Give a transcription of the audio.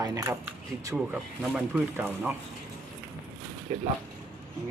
นะครับทิชชู่กับน้ำมันพืชเก่าเนาะ เคล็ดลับ